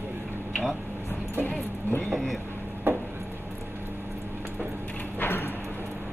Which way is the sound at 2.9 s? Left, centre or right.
Right.